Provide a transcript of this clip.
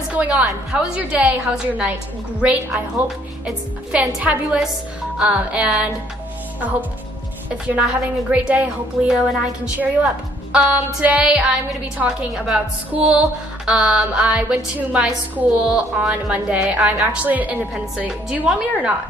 Going on? How was your day? How's your night? Great. I hope it's fantabulous. And I hope if you're not having a great day, I hope Leo and I can cheer you up. Today I'm going to be talking about school. I went to my school on Monday. I'm actually an independent study. Do you want me or not?